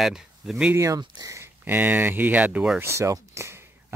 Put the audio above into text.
The medium, and he had the worst. So.